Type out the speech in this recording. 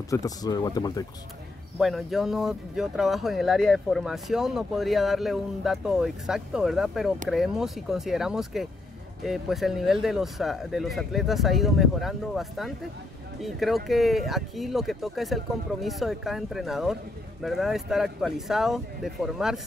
Atletas guatemaltecos. Bueno, yo trabajo en el área de formación, no podría darle un dato exacto, ¿verdad? Pero creemos y consideramos que pues el nivel de los atletas ha ido mejorando bastante y creo que aquí lo que toca es el compromiso de cada entrenador, ¿verdad? Estar actualizado, de formarse.